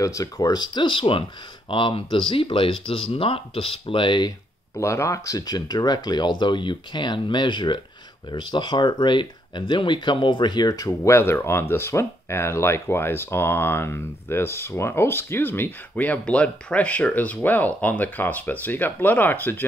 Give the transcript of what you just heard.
It's, of course, this one. The Zeblaze does not display blood oxygen directly, although you can measure it. There's the heart rate. And then we come over here to weather on this one, and likewise on this one. Oh, excuse me, we have blood pressure as well on the Kospet. So you got blood oxygen.